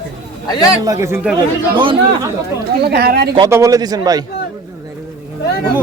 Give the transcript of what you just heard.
কেমন লাগে চিন্তা করে। কত বলে দিছেন ভাই?